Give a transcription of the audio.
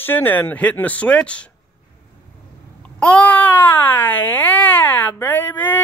And hitting the switch. Oh, yeah, baby!